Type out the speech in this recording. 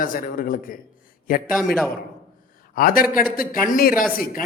Sir இவர்களுக்கு 8ஆம் இடம் வரும். அதற்கடுத்து கன்னி ராசி.